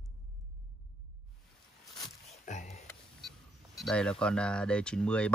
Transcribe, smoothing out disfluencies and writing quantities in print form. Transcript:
Đây là con D90.